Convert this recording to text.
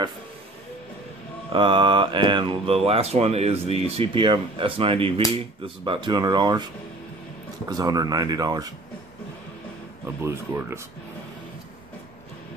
And the last one is the CPM S90V. This is about $200. It's $190. The blue's gorgeous.